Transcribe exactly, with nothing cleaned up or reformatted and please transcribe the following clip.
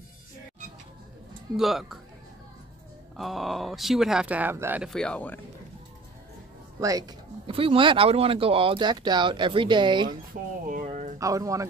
Look. Oh, she would have to have that if we all went. Like, if we went, I would want to go all decked out every day. One four. I would want to.